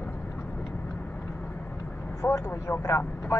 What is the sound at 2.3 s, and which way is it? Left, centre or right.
Speech, left.